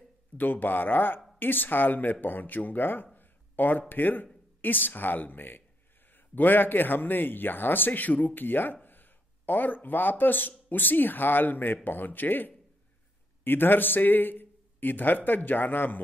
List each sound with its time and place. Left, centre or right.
0.4 s a man's voice: left
3.2 s a sound: left
3.9 s a man's voice: left